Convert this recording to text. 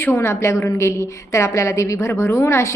होऊन आपल्या घरून गेली तर आपल्याला देवी भरभरून.